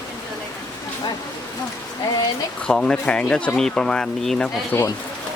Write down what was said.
ของในแผงก็จะมีประมาณนี้นะผมทุกคน